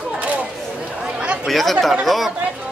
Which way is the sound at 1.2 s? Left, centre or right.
Right.